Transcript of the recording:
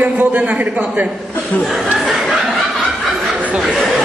Wodę na herbatę.